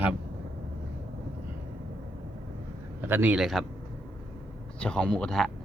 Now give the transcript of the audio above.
ครับ แล้วก็นี่เลยครับ เจ้าของหมูกระทะ